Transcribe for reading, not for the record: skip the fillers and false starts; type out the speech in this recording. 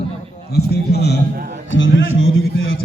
আজকের খেলার সার্বিক সহযোগিতায় আছে।